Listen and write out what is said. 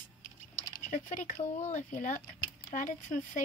Which looks pretty cool if you look. I've added some